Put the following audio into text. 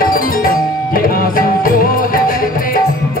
ये आंसू जो है बहते।